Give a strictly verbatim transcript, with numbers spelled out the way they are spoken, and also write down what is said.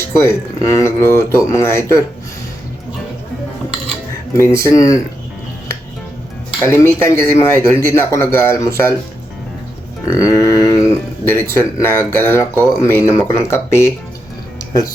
Ko eh, mm, nagluto mga idol. Minsan, kalimitan kasi mga idol, hindi na ako nag-aalmusal. Mm, diretso, nag, ano na ako, uminom ako ng kape.